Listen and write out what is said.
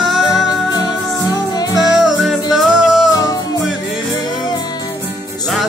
I fell in love with you.